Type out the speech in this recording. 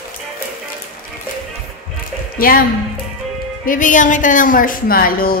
Yam, bibigyan kita ng marshmallow.